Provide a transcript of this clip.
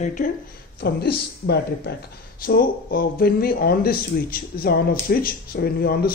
From this battery pack. So when we on this switch, this is on off switch. So when we on the